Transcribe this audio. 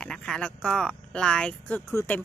นะคะ แล้วก็ลายคือเต็ม